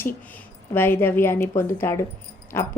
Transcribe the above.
వైదవ్యాన్ని పొందుతాడు. అప్పుడు.